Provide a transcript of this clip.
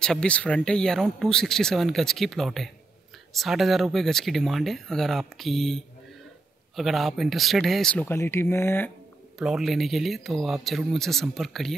26 front है। ये around 267 गज की प्लॉट है। 60,000 रुपये गज की डिमांड है। अगर आप इंटरेस्टेड है इस लोकेलिटी में प्लॉट लेने के लिए तो आप ज़रूर मुझसे संपर्क करिए।